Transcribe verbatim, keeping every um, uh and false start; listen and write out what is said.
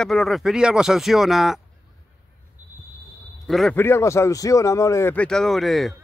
Pero referí algo sanciona. Le referí algo sanciona, amables espectadores.